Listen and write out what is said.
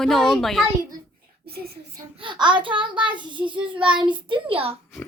Olmayın. Hayır, dur. Bir şey söyleyeceğim. Arkamdan şişe söz vermiştim ya.